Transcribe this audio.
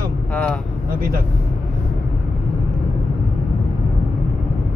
हाँ। अभी तक।